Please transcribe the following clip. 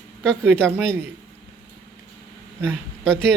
ก็คือทำให้ นะประเทศ